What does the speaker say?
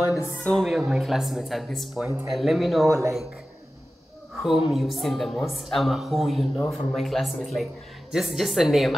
So many of my classmates at this point, and let me know like whom you've seen the most, ama who you know from my classmates, like just a name.